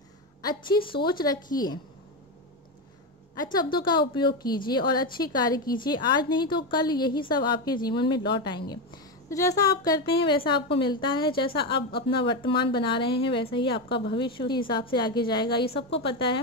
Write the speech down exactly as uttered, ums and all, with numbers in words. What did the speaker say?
अच्छी सोच रखिए, अच्छे शब्दों का उपयोग कीजिए और अच्छे कार्य कीजिए। आज नहीं तो कल यही सब आपके जीवन में लौट आएंगे। तो जैसा आप करते हैं वैसा आपको मिलता है, जैसा आप अपना वर्तमान बना रहे हैं वैसा ही आपका भविष्य उसी हिसाब से आगे जाएगा, ये सबको पता है।